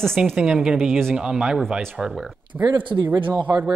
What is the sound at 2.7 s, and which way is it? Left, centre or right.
Speech, right.